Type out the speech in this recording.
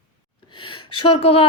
Şorqola.